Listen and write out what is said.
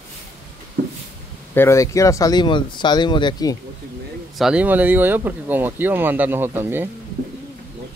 Pero ¿de qué hora salimos de aquí? Salimos, le digo yo, porque como aquí vamos a andar nosotros también.